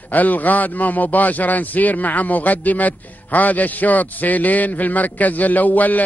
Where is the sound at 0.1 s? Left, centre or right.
Left.